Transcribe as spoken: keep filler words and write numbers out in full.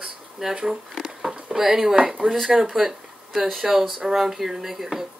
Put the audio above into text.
Natural. But anyway, we're just gonna put the shells around here to make it look.